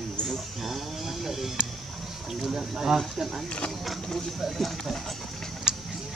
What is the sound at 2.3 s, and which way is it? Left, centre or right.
Speech, centre.